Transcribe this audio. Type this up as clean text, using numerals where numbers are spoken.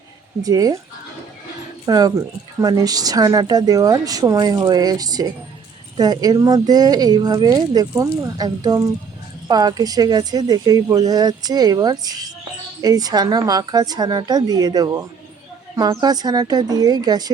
যে মানে ছানাটা দেওয়ার সময় হয়ে এসছে। তা এর মধ্যে এইভাবে দেখুন একদম পাক এসে গেছে, দেখেই বোঝা যাচ্ছে। এবার এই ছানা, মাখা ছানাটা দিয়ে দেব। মাখা ছানাটা দিয়ে গ্যাসে।